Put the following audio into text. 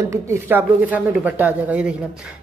इसका आप लोगों के सामने दुपट्टा आ जाएगा, ये देख लें।